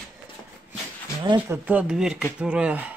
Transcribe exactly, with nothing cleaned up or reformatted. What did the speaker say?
А это та дверь, которая.